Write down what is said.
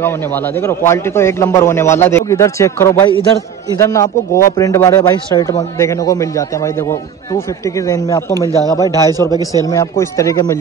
होने वाला। देख रहे हो क्वालिटी तो एक नंबर होने वाला है। देखो इधर चेक करो भाई, इधर ना आपको गोवा प्रिंट वाले भाई शर्ट देखने को मिल जाते हैं भाई। देखो 250 की रेंज में आपको मिल जाएगा भाई, 250 रुपए की सेल में आपको इस तरीके मिल।